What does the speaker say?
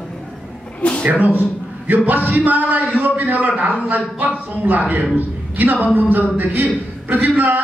हेर्नुहोस्, यो पश्चिमालाई युरोपियनहरूलाई ढाल्नलाई वर्षौँ लाग्यो। हेर्नुहोस्, किन भन्नुहुन्छ भनेदेखि पृथ्वीनारायण।